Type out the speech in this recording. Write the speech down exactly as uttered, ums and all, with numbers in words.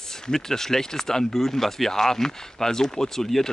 Mit das Schlechteste an Böden, was wir haben, weil so pozzoliert.